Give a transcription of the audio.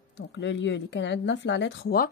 Donc le lieu اللي كان عندنا في la lettre هو.